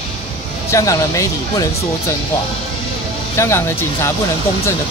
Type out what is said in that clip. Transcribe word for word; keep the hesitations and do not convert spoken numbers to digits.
香港的媒体不能说真话，香港的警察不能公正的。